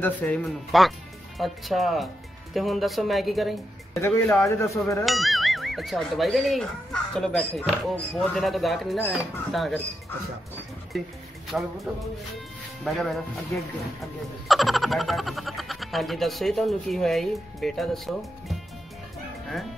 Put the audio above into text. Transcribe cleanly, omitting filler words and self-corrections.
دسیا جی مینوں۔ اچھا، تے ہن دسو میں کی کراں جی؟ ایہدا کوئی علاج دسو فیر۔ اچھا، دوائی دینی؟ چلو بیٹھو جی۔ اوہ بہت دناں توں گاہک نہیں نا آیا، تاں کر کے۔ اچھا، چل پت، بہہ جا، بہہ جا، اگے اگے اگے اگے۔ بیٹھ بیٹھ۔ ہاں جی، دسو جی، تہانوں کی ہویا جی؟ بیٹا دسو۔ ہیں؟